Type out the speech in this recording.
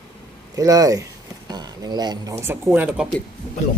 เทเลย แรงๆเดี๋ยวสักครู่นะเดี๋ยวก็ปิดพัดลม